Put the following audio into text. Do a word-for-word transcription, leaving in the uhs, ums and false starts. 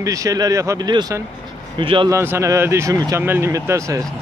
Bir şeyler yapabiliyorsan Yüce Allah'ın sana verdiği şu mükemmel nimetler sayesinde.